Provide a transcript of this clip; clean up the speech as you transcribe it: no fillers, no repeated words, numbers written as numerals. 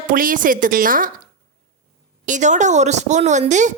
புளியை சேர்த்துக்கலாம். இதோட ஒரு ஸ்பூன் வந்து